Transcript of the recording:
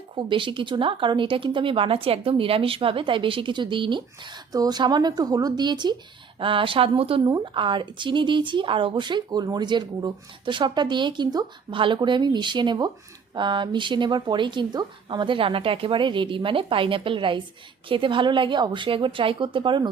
খুব বেশি কিছু না, কারণ এটা কিন্তু আমি বানাচ্ছি একদম নিরামিষভাবে, তাই বেশি কিছু দিইনি। তো সামান্য একটু হলুদ দিয়েছি, স্বাদ মতো নুন আর চিনি দিয়েছি, আর অবশ্যই গোলমরিচের গুঁড়ো। তো সবটা দিয়ে কিন্তু ভালো করে আমি মিশিয়ে নেব। মিশিয়ে নেবার পরেই কিন্তু আমাদের রান্নাটা একেবারে রেডি, মানে পাইনঅ্যাপেল রাইস। খেতে ভালো লাগে, অবশ্যই একবার ট্রাই করতে পারো।